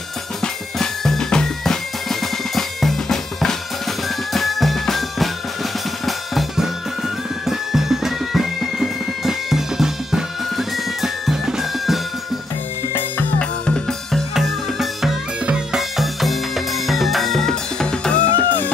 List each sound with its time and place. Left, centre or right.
0.4 s music: centre
6.0 s drum kit: centre
7.4 s music: centre
13.4 s drum: centre
14.3 s music: centre; by 18.7 s left